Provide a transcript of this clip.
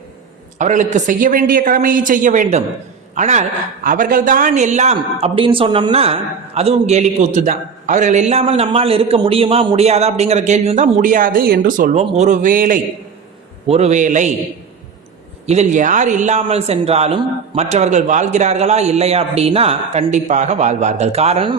அவர்களுக்கு செய்ய வேண்டிய கடமையை செய்ய வேண்டும். ஆனால் அவர்கள்தான் எல்லாம் அப்படின்னு சொன்னோம்னா அதுவும் கேலி கூத்து தான். அவர்கள் இல்லாமல் நம்மால் இருக்க முடியுமா முடியாதா அப்படிங்கிற கேள்வி தான் முடியாது என்று சொல்வோம். ஒருவேளை இதில் யார் இல்லாமல் சென்றாலும் மற்றவர்கள் வாழ்கிறார்களா இல்லையா அப்படின்னா கண்டிப்பாக வாழ்வார்கள். காரணம்,